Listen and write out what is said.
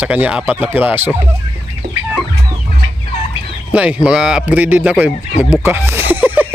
Sa kanya apat na piraso. Nay, mga upgraded na ko eh, magbuka.